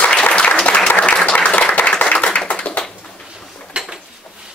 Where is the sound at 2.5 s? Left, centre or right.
Left.